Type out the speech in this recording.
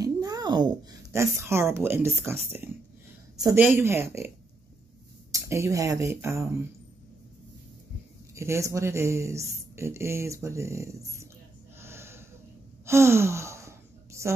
No, that's horrible and disgusting. So there you have it. There you have it. It is what it is. It is what it is. Oh, so.